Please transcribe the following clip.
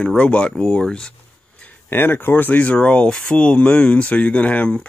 Robot Wars. And of course, these are all full moon, so you're going to have